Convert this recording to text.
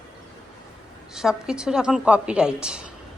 সব কিছুর এখন কপিরাইট।